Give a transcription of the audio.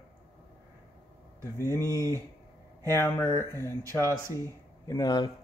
Davini hammer and chassis. You know,